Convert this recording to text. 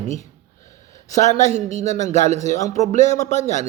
Sana hindi na nanggaling sa'yo. Ang problema pa niyan,